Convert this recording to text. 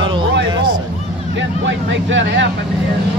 Roy Lowe can't quite make that happen.